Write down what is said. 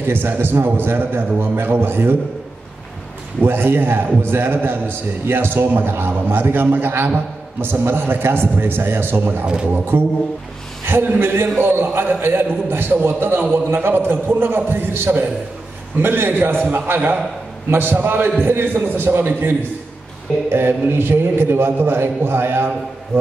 Sheekaysaa dhismaha wasaaraddaada waa meeqo waxyood? Waaxyaha wasaaraddaaduse yaa soo magacaaba? Ma adigaa magacaaba mase madaxda kaa sarreysa ayaa soo magacaawda? Waa kow. 1 milyan oo lacaga ayaa lagu baxsha waddadan wadnaqabadka ku naqatay Hirshabeelle. Milyankaas lacaga ma Shabaabay bixinaysa mase Shabaabay keenaysa? Maleeshooyinka dhibaatada ay ku hayaan.